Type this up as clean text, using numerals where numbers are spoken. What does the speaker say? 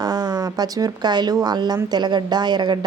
పచ్చిమిరపకాయలు, అల్లం, తెల్లగడ్డ, ఎర్రగడ్డ.